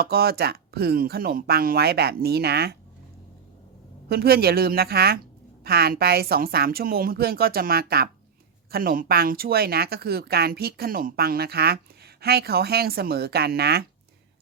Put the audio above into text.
ก็จะผึ่งขนมปังไว้แบบนี้นะ เพื่อนๆอย่าลืมนะคะ ผ่านไป 2-3 ชั่วโมงเพื่อนๆก็จะมากลับ ขนมปังช่วยนะ ก็คือการพลิกขนมปังนะคะ ให้เขาแห้งเสมอกันนะ